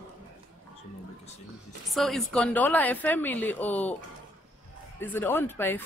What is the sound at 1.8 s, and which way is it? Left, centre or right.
Speech, centre.